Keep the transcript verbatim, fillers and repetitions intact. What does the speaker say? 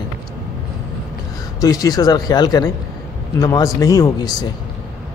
तो इस चीज़ का ज़रा ख्याल करें, नमाज नहीं होगी इससे।